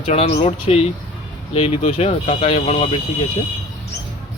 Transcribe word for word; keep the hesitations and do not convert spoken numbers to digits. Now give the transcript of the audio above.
ચણાનો લોટ છે એ લઈ લીધો છે. કાકા અહીંયા વણવા બેસી ગયા છે.